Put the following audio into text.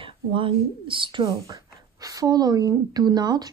One stroke. Following, do not